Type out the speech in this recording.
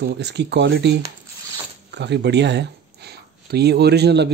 तो इसकी क्वालिटी काफ़ी बढ़िया है। तो ये ओरिजिनल अभी।